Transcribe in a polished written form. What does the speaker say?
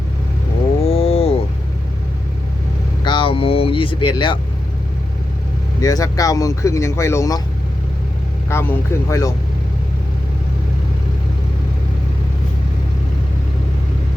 โอ้9:21แล้ว เดี๋ยวสัก9โมงครึ่งยังค่อยลงเนาะ9โมงครึ่งค่อยลง